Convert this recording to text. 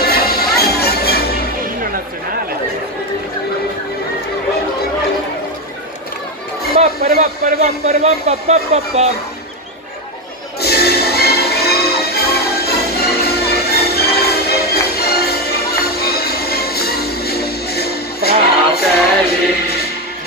Inno nazionale. Fratelli.